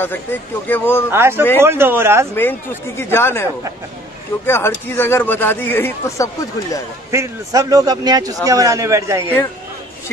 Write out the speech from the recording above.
सकते क्योंकि वो आज तो खोल दो वो राज। मेन चुस्की की जान है वो, क्योंकि हर चीज अगर बता दी गई तो सब कुछ खुल जाएगा, फिर सब लोग अपने यहाँ चुस्कियाँ बनाने बैठ जाएंगे। फिर।